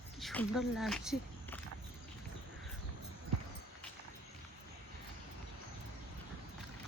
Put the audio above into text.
কি সুন্দর লাগছে।